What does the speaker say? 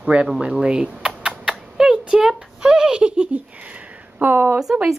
Grabbing my leg. Hey, Tip. Hey. Oh, somebody's